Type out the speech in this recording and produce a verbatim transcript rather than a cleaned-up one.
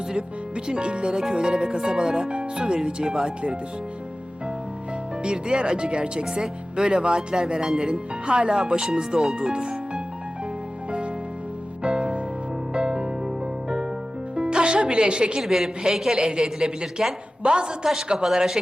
Çözülüp bütün illere, köylere ve kasabalara su verileceği vaatleridir. Bir diğer acı gerçekse böyle vaatler verenlerin hala başımızda olduğudur. Taşa bile şekil verip heykel elde edilebilirken bazı taş kafalara şekil